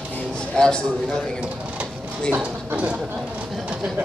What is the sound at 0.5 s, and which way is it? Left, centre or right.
Speech, left.